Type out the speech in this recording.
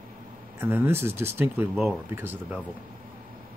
And then this is distinctly lower because of the bevel.